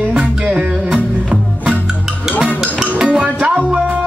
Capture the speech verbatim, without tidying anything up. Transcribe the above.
Yeah. What a world.